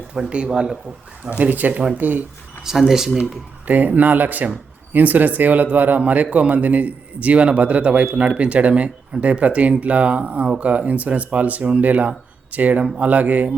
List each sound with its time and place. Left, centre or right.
0.3 s speech: centre
1.3 s speech: right
2.8 s speech: centre
3.7 s speech: right